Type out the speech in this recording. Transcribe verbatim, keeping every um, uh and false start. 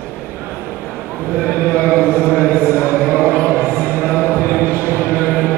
Татами два вызывается Зейнал.